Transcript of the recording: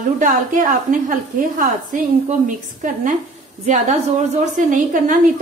आलू डाल के आपने हल्के हाथ से इनको मिक्स करना है, ज्यादा जोर जोर से नहीं करना, नहीं।